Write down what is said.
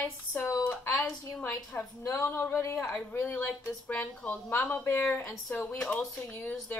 So as you might have known already, I really like this brand called Mamabear, and so we also use their